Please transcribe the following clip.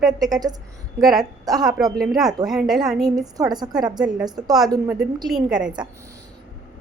प्रत्येकाच्याच घरात हा प्रॉब्लेम राहतो. हँडल हा नेहमीच थोडासा खराब झालेला असतो, तो अधूनमधून क्लीन करायचा.